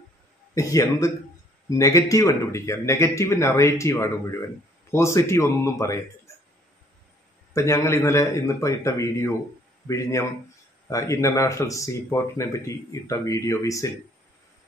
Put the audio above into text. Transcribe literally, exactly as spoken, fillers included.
എന്ത് നെഗറ്റീവ് കണ്ടുപിടിക്കുക, നെഗറ്റീവ് നറേറ്റീവാണ് മുഴുവൻ, പോസിറ്റീവ് ഒന്നും പറയത്തില്ല. ഇപ്പം ഞങ്ങൾ ഇന്നലെ ഇന്നിപ്പോൾ ഇട്ട വീഡിയോ, വിഴിഞ്ഞം ഇന്റർനാഷണൽ സീപോർട്ടിനെ പറ്റി ഇട്ട വീഡിയോ വിസിൽ.